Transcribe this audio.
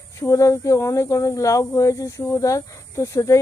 শুভদাকে অনেক অনেক লাভ হয়েছে শুভদার, তো সেটাই।